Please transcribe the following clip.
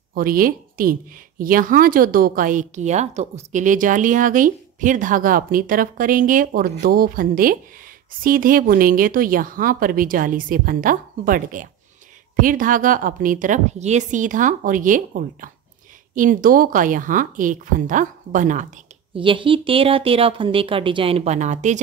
और ये 3। यहाँ जो 2 का एक किया तो उसके लिए जाली आ गई। फिर धागा अपनी तरफ करेंगे और 2 फंदे सीधे बुनेंगे तो यहाँ पर भी जाली से फंदा बढ़ गया। फिर धागा अपनी तरफ, ये सीधा और ये उल्टा, इन 2 का यहाँ एक फंदा बना देंगे। यही 13-13 फंदे का डिजाइन बनाते।